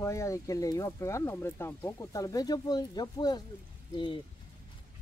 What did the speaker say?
A ella de que le iba a pegar, no, hombre, tampoco. Tal vez yo pude.